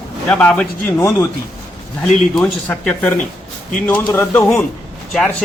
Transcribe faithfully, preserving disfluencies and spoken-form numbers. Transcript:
त्या बाबतची जी नोंद होती झालेली दोनशे सत्याहत्तरने, ती नोंद रद्द होऊन चारशे.